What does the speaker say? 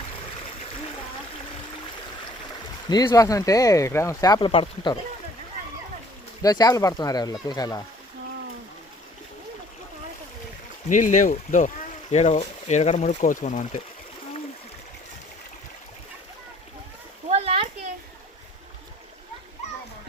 నీ శ్వాస అంటే ఇక్కడ చేపలు పడుతుంటారు. దో చేపలు పడుతున్నారు వాళ్ళు పిల్లకాయల. నీళ్ళు లేవు. దో ఏడకడ ముడుక్కోవచ్చు మనం అంతే. వాళ్ళు ఆడికే.